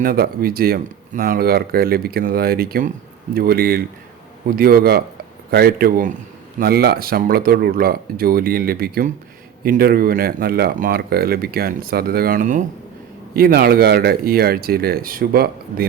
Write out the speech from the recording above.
ഉന്നത വിജയം നാളുകാർക്ക് ലഭിക്കുന്നതായിരിക്കും. ജോലിയിൽ ഉദ്യോഗ കയറ്റവും നല്ല ശമ്പളത്തോടുള്ള ജോലിയും ലഭിക്കും. ഇന്റർവ്യൂവിന് നല്ല മാർക്ക് ലഭിക്കാൻ സാധ്യത കാണുന്നു. ഈ നാളുകാരുടെ ഈ ആഴ്ചയിലെ ശുഭദിനം.